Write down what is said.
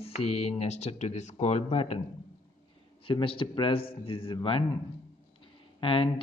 See next to this call button. So you must press this one and.